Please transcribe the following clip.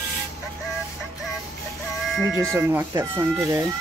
We just unlocked that song today.